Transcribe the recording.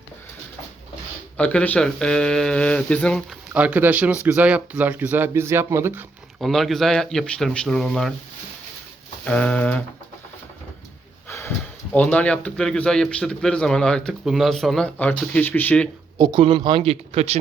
Arkadaşlar bizim arkadaşlarımız güzel yaptılar. Güzel, biz yapmadık. Onlar güzel yapıştırmışlar onlar. Onlar yaptıkları güzel yapıştırdıkları zaman artık bundan sonra artık hiçbir şey okulun hangi kaçıncı